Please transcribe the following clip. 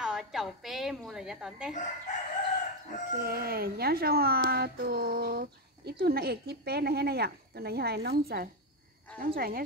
Chậu bê mù là giá tòn tê. Ok, nhớ xong tu ít tu nó ít thì bé này hay này ạ, tu này hơi nông giờ nhớ.